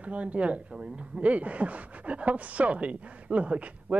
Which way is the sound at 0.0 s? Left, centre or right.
Right.